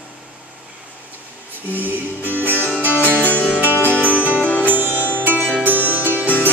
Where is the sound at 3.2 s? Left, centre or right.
Left.